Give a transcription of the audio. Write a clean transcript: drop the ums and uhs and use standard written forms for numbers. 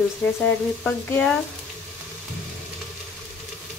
दूसरे साइड भी पक गया।